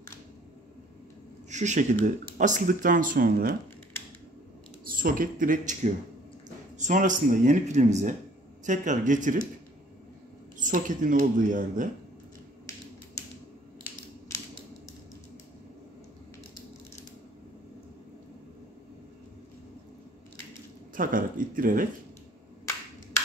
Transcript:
Şu şekilde asıldıktan sonra soket direkt çıkıyor. Sonrasında yeni pilimize tekrar getirip soketin olduğu yerde takarak, ittirerek.